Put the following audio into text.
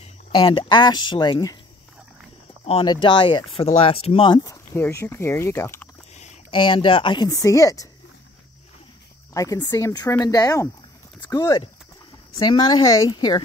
And Ashling on a diet for the last month. Here you go. And I can see it. I can see him trimming down. It's good. Same amount of hay. Here,